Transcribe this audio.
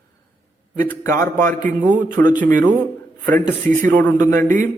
With car parking చూడొచ్చు మీరు. Front CC road ఉంటుందండి.